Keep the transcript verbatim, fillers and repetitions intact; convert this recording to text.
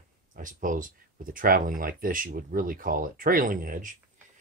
I suppose with it traveling like this, you would really call it trailing edge.